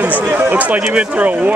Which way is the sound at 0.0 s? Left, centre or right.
Right.